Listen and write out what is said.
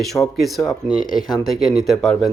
সব কিছু আপনি এখান থেকে নিতে পারবেন।